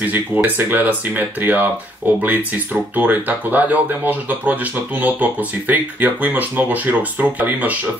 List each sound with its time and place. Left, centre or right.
0.0 s speech: right